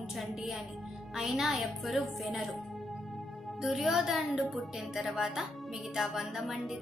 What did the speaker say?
ఉంచండి అని. అయినా ఎవ్వరూ వినరు. దుర్యోధనుడు పుట్టిన తర్వాత మిగతా 100 మంది.